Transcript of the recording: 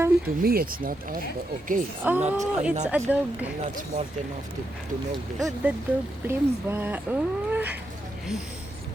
To me, it's not art, but okay. I'm not, I'm not, Oh, it's a dog. I'm not smart enough to know this. Oh, the dog Plimba. Oh.